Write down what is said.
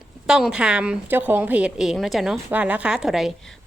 ต้องถามเจ้าของเพจเองเนาะจ้ะเนาะว่าราคาเท่าใด